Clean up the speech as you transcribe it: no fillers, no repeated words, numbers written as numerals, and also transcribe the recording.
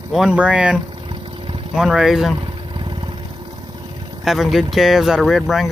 One brand, one raising, having good calves out of Red